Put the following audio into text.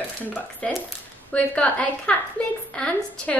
Boxes. We've got a Catflix and Chill.